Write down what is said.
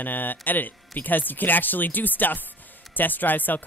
Edit it, because you can actually do stuff. Test drive, sell.